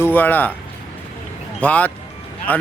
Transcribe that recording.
વાળા ભાત.